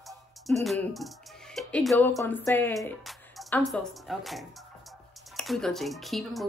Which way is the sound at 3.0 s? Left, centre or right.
Centre.